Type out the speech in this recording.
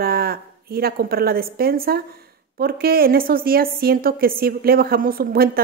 Ir a comprar la despensa, porque en estos días siento que sí le bajamos un buen